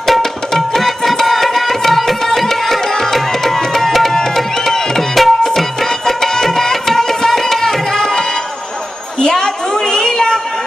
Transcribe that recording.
सुखाचा सारा संसार न्यारा, सुखाचा सारा संसार न्यारा. या धुळीला.